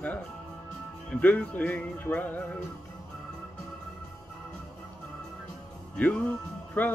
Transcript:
Night and do things right. You'll